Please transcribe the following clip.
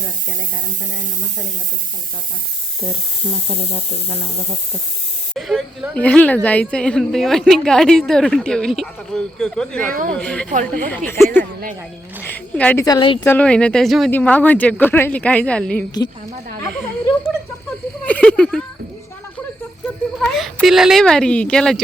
भात केलाय, कारण सगळ्यांना मसाले भातच खायचा होता, तर मसाले भातच बनवला फक्त. यांना जायचंय, देवानी गाडीच धरून ठेवली. फॉल्ट बघ काय झालेलं आहे गाडीमध्ये. गाडीचा लाईट चालू आहे ना, त्याच्यामध्ये मागून चेक करू राहिली काय झालं नेमकी. तिला लय भारी केला.